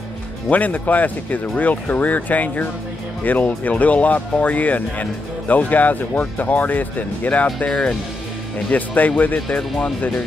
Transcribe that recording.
Winning the Classic is a real career changer. It'll do a lot for you, and those guys that work the hardest and get out there and just stay with it, they're the ones that are